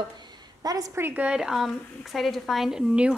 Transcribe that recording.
That is pretty good. Excited to find new